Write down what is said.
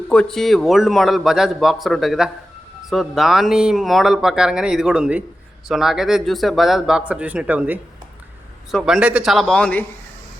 Look వచ్చి old model Bajaj boxer ఉంటుంది కదా, సో దాని మోడల్ ప్రకారంగానే ఇది కూడా ఉంది. సో నాకైతే చూస్తే బజాజ్ బాక్సర్ చూసినట్టే ఉంది. సో బండి అయితే చాలా బాగుంది.